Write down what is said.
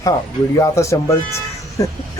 हां, व्हिडिओ आता 100.